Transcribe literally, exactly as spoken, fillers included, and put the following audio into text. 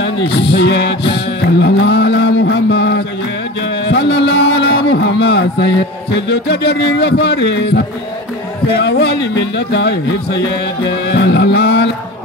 سيدي. صلى الله على محمد. سيدي. صلى الله على محمد سيد. سيد تدري الرفاري في أول من لطائف سيدي. صلى الله.